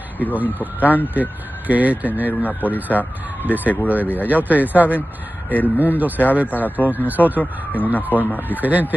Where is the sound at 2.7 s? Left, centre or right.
Right.